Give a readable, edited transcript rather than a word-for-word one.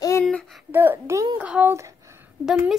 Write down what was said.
In the thing called the